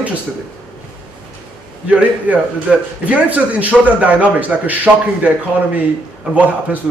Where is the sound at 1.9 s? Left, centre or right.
Centre.